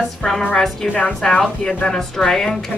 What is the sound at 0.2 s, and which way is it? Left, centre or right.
Speech, centre.